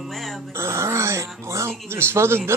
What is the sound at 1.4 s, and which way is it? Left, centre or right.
Speech, right.